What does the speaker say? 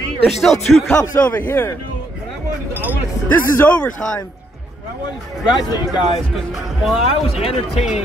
There's still two cups over here. This is overtime. I want to congratulate you guys because while I was entertained.